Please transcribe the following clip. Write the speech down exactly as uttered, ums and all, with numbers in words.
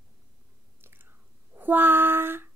花。